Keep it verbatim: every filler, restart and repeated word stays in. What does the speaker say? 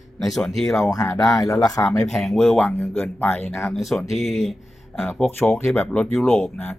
ในส่วนที่เราหาได้แล้วราคาไม่แพงเวอร์วังจนเกินไปนะครับ ในส่วนที่ พวกโช้คที่แบบรถยุโรปนะ